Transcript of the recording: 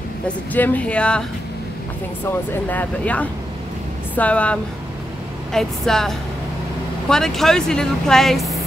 There's a gym here. I think someone's in there, but yeah. So it's quite a cozy little place.